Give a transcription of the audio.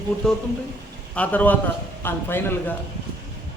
పూర్తవుతుంది. ఆ తర్వాత ఫైనల్గా.